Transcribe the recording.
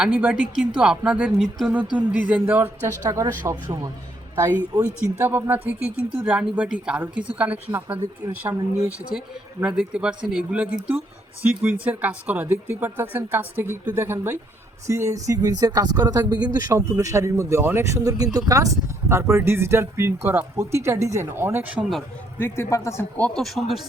রানী batik কিন্তু আপনাদের নিত্য নতুন ডিজাইন দেওয়ার চেষ্টা করে সব সময়, তাই ওই চিন্তা ভাবনা থেকে কিন্তু রানী বাটিক আরও কিছু কালেকশন আপনাদের সামনে নিয়ে এসেছে। আপনারা দেখতে পাচ্ছেন এগুলো কিন্তু সিকুয়েন্সের কাজ করা, দেখতেই পারতেছেন। কাজ থেকে একটু দেখেন ভাই, সিকুয়েন্সের কাজ করা থাকবে কিন্তু সম্পূর্ণ শাড়ির মধ্যে, অনেক সুন্দর কিন্তু কাজ। তারপরে ডিজিটাল প্রিন্ট করা, প্রতিটা ডিজাইন অনেক সুন্দর। দেখতে পারতেছেন কত সুন্দর।